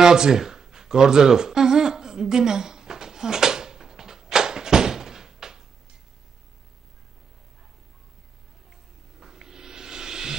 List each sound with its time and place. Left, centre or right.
0.0 s humming: right
9.2 s music: centre